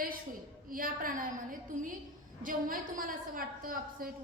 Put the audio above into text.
Fresh होईल. या प्राणायामाने तुम्ही जेव्हाही तुम्हाला असं वाटतं अपसेट.